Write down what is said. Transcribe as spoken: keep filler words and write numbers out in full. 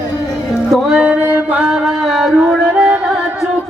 તોય રે મારા ઋણ રે ના.